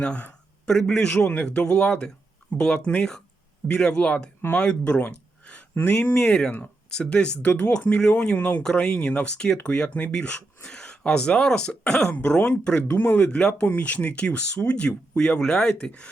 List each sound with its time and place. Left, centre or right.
0.0 s speech: left
0.6 s speech: centre
6.1 s speech: centre